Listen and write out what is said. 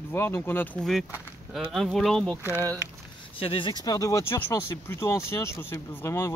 De voir, donc on a trouvé un volant. Bon, s'il y a des experts de voiture, je pense que c'est plutôt ancien, je pense que c'est vraiment une